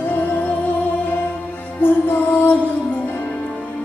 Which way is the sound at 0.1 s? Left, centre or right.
Left.